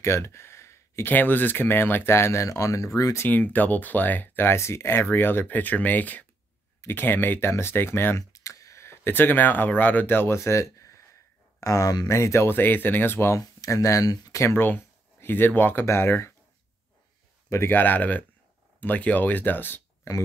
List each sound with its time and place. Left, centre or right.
0.0 s sigh: left
1.0 s speech: left
3.3 s speech: left
8.3 s speech: left
11.6 s speech: left
12.1 s speech: left
12.4 s speech: left
13.4 s speech: left
14.6 s speech: left
17.6 s speech: left